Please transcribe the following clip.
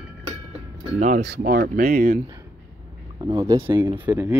I'm not a smart man. I know this ain't gonna fit in here.